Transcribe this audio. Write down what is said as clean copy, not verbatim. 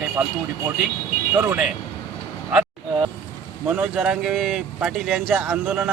काही फालतू रिपोर्टिंग करू नये. मनोज जरांगे पाटील यांच्या आंदोलना.